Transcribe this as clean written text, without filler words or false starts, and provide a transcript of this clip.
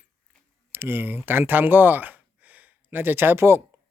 การทำก็ น่าจะใช้พวก